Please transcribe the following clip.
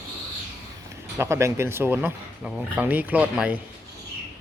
เราก็แบ่งเป็นโซนเนาะเราฝั่งนี้คลอดใหม่